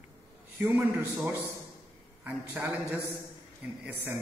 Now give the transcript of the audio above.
Human resource and challenges in SME.